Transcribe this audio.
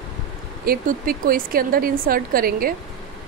एक टूथपिक को इसके अंदर इंसर्ट करेंगे।